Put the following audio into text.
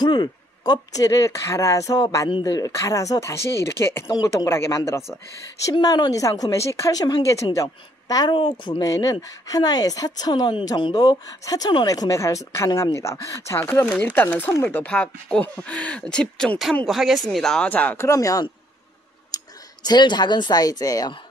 굴 껍질을 갈아서 다시 이렇게 동글동글하게 만들었어. 10만원 이상 구매 시 칼슘 1개 증정. 따로 구매는 하나에 4,000원 정도, 4,000원에 구매 가능합니다. 자, 그러면 일단은 선물도 받고 집중 탐구하겠습니다. 자, 그러면 제일 작은 사이즈예요.